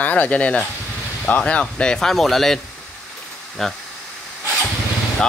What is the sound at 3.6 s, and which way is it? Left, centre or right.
Speech, centre.